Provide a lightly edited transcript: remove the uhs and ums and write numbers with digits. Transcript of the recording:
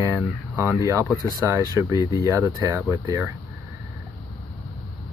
And on the opposite side should be the other tab right there.